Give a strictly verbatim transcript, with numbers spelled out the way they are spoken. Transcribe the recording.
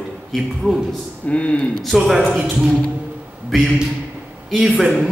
He prunes so that it will be even.